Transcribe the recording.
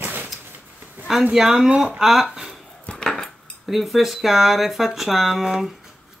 Andiamo a rinfrescare, facciamo.